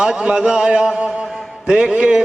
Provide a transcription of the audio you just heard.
आज मजा आया देख के।